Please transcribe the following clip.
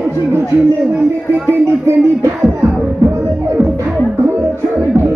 Gucci, Gucci, Louis, Fendi, Fendi, Prada. Ballin' like the fourth quarter, tryna get.